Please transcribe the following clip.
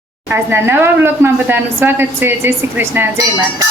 આજના નવા બ્લોગમાં બધાનું સ્વાગત છે. જય શ્રી કૃષ્ણ, જય માતા.